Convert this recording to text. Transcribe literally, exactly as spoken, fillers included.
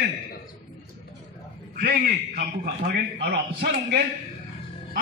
Krengi kamku kapagen aro apsan onggen.